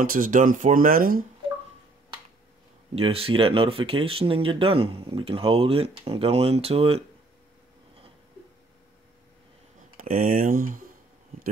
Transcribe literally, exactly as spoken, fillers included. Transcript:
Once it's done formatting, you'll see that notification and you're done. We can hold it and go into it. And